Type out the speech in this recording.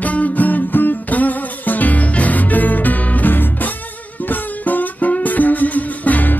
(no speech)